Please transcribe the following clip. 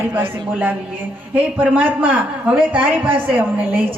પાસે બોલાવી લે. હે પરમાત્મા, હવે તારી પાસે અમને લઈ.